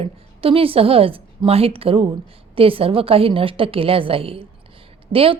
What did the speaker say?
तुम्ही सहज माहीत करून ते सर्व काही नष्ट केल्या जाईल. देव.